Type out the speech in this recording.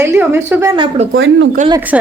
લ્યો મીશુબેન, આપણું કોઈનનું કલેક્શન.